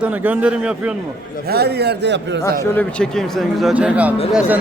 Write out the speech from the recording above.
Gönderim yapıyor mu? Her yerde yapıyoruz abi. Ha, şöyle bir çekeyim sen güzelce. Çek abi. Gel sen.